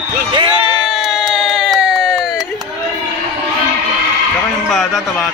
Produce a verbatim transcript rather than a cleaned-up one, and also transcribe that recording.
Yay! Saka yung bata, tama.